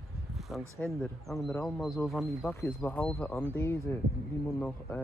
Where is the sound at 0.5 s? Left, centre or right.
Centre.